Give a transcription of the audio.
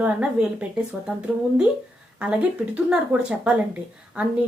అన్నా వేలు పెట్టే స్వతంత్రం ఉంది. అలాగే పెడుతున్నారు కూడా చెప్పాలంటే. అన్ని.